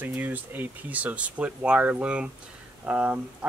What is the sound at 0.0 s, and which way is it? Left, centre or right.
Speech, right.